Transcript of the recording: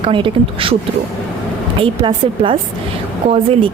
কারণ এটা কিন্তু সূত্র। এই প্লাসের প্লাস, কজ এ।